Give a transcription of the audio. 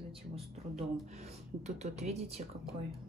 Его с трудом. Тут вот видите, какой.